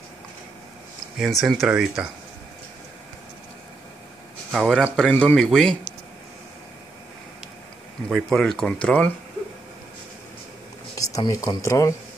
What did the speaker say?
Bien centradita. Ahora prendo mi Wii. Voy por el control. Aquí está mi control.